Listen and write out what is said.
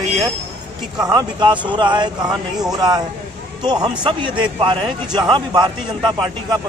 रही है कि कहाँ विकास हो रहा है, कहाँ नहीं हो रहा है। तो हम सब ये देख पा रहे हैं कि जहां भी भारतीय जनता पार्टी का।